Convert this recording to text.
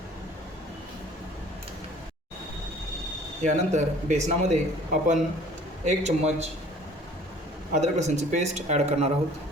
यानंतर बेसनामध्ये आपण 1 चम्मच अद्रक लसूणची पेस्ट ॲड करणार आहोत.